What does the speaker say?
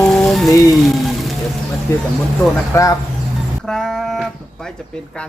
ม นี่ เดี๋ยวมาเจอกันบนโต๊ะนะครับ ครับ ต่อไปจะเป็นการ